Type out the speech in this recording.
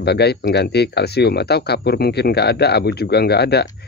Sebagai pengganti kalsium, atau kapur mungkin nggak ada, abu juga nggak ada.